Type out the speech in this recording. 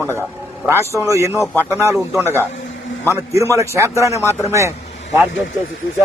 ఉండగా, రాష్ట్రంలో ఎన్నో పట్టణాలు ఉంటుండగా మన తిరుమల క్షేత్రాన్ని మాత్రమే టార్గెట్ చేసి చూశారు.